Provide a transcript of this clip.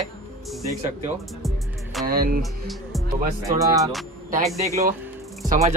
देख सकते हो। एंड तो बस थोड़ा टैग देख लो, समझ।